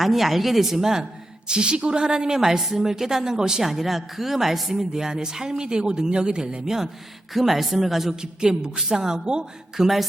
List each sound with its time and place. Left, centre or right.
0.0 s a woman's voice: centre
1.5 s a woman's voice: right; by 8.1 s centre
8.2 s a woman's voice: centre
9.8 s a woman's voice: centre